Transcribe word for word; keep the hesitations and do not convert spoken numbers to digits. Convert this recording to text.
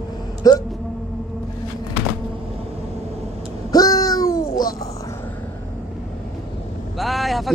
Bye, have a